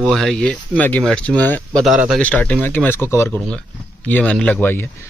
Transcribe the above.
वो है ये मैगी मैट्स। मैं बता रहा था कि स्टार्टिंग में कि मैं इसको कवर करूँगा, ये मैंने लगवाई है।